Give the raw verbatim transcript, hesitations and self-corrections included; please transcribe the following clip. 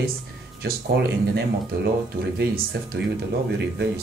Just call in the name of the Lord to reveal Himself to you. The Lord will reveal.